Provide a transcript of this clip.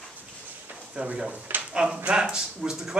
There we go. That was the question.